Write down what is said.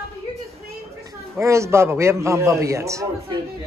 Where is Bubba? We haven't found Bubba yet.